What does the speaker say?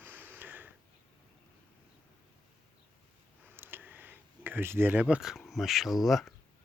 Gözlere bak maşallah.